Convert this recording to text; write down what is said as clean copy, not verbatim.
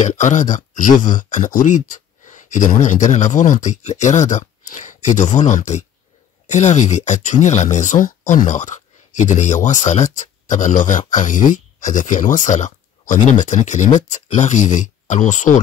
أراد، je veux أنا أريد. إذا هنا عندنا la volonté الإرادة، et de volonté. Elle arrivait à tenir la maison en ordre. إذا هي وصلت، طبعا le verbe arriver هذا فعل وصل، ومن مثلا كلمة l'arrivée الوصول.